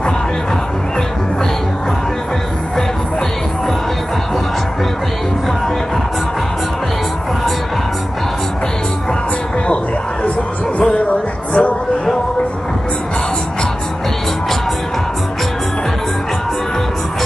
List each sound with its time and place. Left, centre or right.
11.1 s music: left